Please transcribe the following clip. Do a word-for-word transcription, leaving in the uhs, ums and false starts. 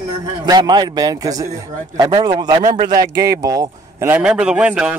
That might have been, because right I remember the, I remember that gable, and I remember the windows.